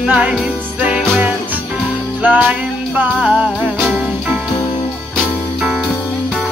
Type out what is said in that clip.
Nights they went flying by.